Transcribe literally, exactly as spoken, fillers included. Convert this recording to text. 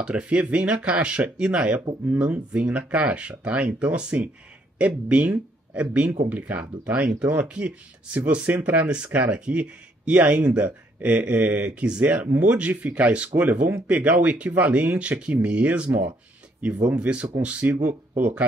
F E vem na caixa e na Apple não vem na caixa, tá? Então, assim, é bem, é bem complicado, tá? Então aqui, se você entrar nesse cara aqui e ainda é, é, quiser modificar a escolha, vamos pegar o equivalente aqui mesmo, ó, e vamos ver se eu consigo colocar.